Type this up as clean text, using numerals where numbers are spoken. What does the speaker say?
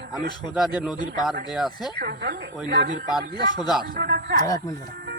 আমি সোজা যে নদীর পার যে আছে ওই নদীর পার দিয়ে সোজা আসো। এক মিনিট।